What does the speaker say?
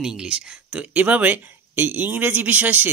English. তো এভাবে এই ইংরেজি বিষয় সে।